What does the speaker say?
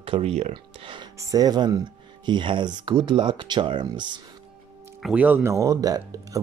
career. 7. He has good luck charms. We all know that.